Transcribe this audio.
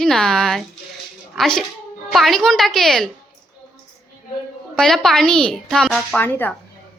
नाही अशी. पाणी कोण टाकेल? पहिला पाणी थांब, टाक, पाणी टाक.